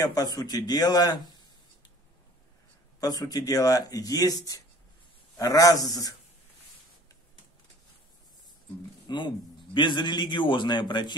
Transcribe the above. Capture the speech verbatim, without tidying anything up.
По сути дела, по сути дела, есть раз, ну, безрелигиозное прочтение.